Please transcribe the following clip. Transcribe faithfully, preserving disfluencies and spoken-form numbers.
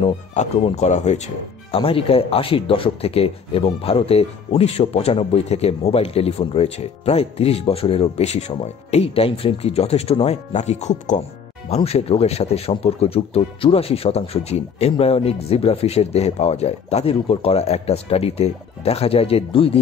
আক্রমণ করা হয়েছে। আমেরিকায় আশির দশক থেকে এবং ভারতে উনিশশো পঁচানব্বই থেকে মোবাইল টেলিফোন রয়েছে, প্রায় তিরিশ বছরেরও বেশি সময়। এই টাইম ফ্রেম কি যথেষ্ট নয়, নাকি খুব কম? মানুষের রোগের সাথে সম্পর্কযুক্ত চুরাশি শতাংশ জিন এমব্রায়োনিক জিব্রাফিশের দেহে পাওয়া যায়। তাদের উপর করা একটা স্টাডিতে দেখা যায় যে দুই দিন।